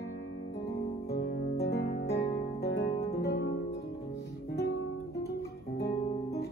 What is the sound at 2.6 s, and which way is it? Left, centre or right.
Guitar, left.